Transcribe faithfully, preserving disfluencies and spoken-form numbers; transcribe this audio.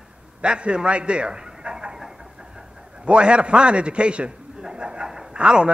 That's him right there. Boy had a fine education. I don't